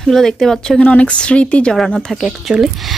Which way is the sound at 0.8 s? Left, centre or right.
Left.